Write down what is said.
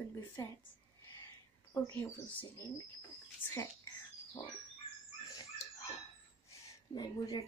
Een buffet. Ik heb ook heel veel zin in. Ik heb ook trek. Gewoon. Mijn moeder.